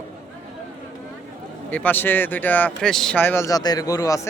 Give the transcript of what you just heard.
এ পাশে দুইটা ফ্রেশ সাহিওয়াল জাতের গরু আছে।